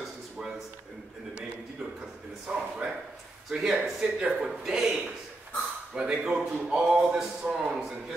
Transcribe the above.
Was in the name Dilo, because in the songs, right? So he had to sit there for days while they go through all the songs and